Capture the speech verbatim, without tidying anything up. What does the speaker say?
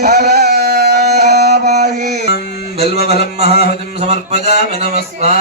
బిల్వఫలం మహాహుతిం సమర్పయామి నమః.